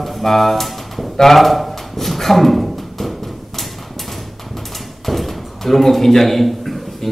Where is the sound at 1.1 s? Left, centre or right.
Centre.